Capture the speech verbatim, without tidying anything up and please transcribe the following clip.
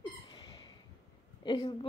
It's